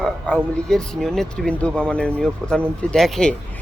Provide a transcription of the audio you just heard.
আওয়ামী লীগের সিনিয়র নেতৃবৃন্দ বা মাননীয় প্রধানমন্ত্রী দেখে।